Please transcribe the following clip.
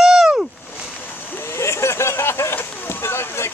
Woo!